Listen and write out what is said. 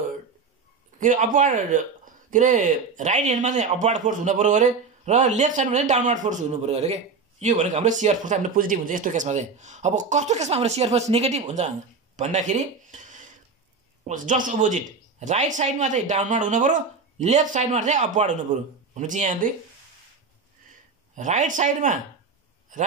के अरे अपवार्ड, के अरे राइट ह्यान्डमा चाहिँ अपवार्ड फोर्स हुनु पऱ्यो अरे र लेफ्ट साइडमा चाहिँ डाउनवार्ड फोर्स हुनु पऱ्यो अरे के। यो भनेको हाम्रो सियर फोर्स हाम्रो पोजिटिभ हुन्छ यस्तो केसमा चाहिँ। अब कस्तो केसमा हाम्रो share force negative हुन्छ भन्दाखेरि just opposite, right साइडमा चाहिँ डाउनवार्ड हुनु पऱ्यो, लेफ्ट साइडमा चाहिँ अपवार्ड हुनु पऱ्यो। भनेपछि यहाँ राइट साइडमा।